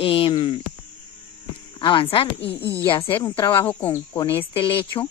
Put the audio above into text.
Avanzar y hacer un trabajo con este lecho.